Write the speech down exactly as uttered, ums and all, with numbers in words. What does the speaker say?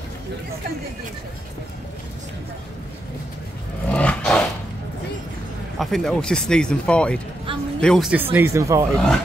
I think they all just sneezed and farted. They all just sneezed and farted.